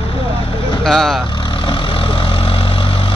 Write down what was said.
हाँ।